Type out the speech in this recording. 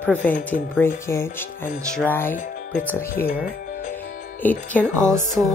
Preventing breakage and dry, brittle hair. It can also